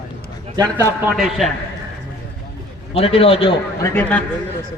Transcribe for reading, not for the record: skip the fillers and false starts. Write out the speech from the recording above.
Janata foundation మొదటి రోజు మొదటి మ్యాచ్.